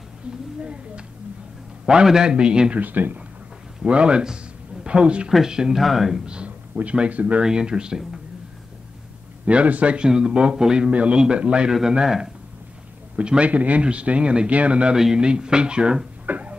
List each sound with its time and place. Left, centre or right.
0.6 s speech: right
1.9 s speech: centre
2.8 s speech: right
3.8 s speech: right
5.8 s speech: centre
6.1 s speech: right
6.7 s a man's voice: right
7.4 s speech: centre
9.5 s a man's voice: right
9.9 s speech: right
10.9 s a man's voice: right; by 12.3 s centre
13.4 s a man's voice: right
16.3 s a sound: right